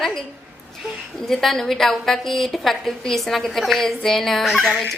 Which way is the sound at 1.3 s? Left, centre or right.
Centre.